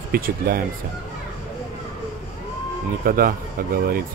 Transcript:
Впечатляемся. Никогда, как говорится,